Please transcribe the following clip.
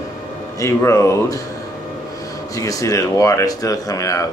erode. As you can see, there's water still coming out.